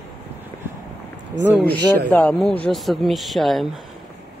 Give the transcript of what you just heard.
Мы уже, да, мы уже совмещаем.